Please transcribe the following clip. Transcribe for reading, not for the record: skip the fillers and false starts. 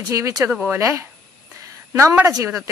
ജീവിച്ചതുപോലെ നമ്മുടെ ജീവിതത്തിൽ.